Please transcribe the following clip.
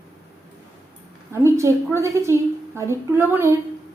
আমি চেক করে দেখেছি আর একটু লবণের।